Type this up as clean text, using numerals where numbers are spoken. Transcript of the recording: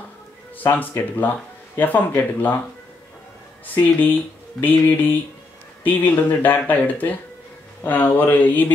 Songs கேட்டுக்கலாம், FM கேட்டுக்கலாம், CD, DVD, டிவியிலிருந்து டைரெக்டாக எடுத்து ஒரு இபி.